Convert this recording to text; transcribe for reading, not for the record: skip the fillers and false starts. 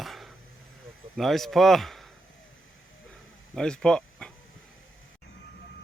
Nice par. Nice par.